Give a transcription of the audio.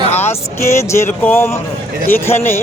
আজকে যেরকম এখানে।